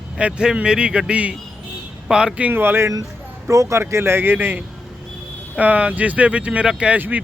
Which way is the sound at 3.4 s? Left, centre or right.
Right.